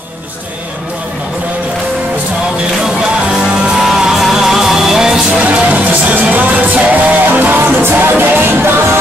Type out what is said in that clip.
Understand what my brother was talking about. 'Cause there's a lot of tearing on the tailgate.